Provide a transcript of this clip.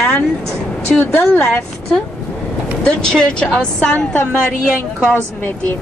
And to the left, the church of Santa Maria in Cosmedin.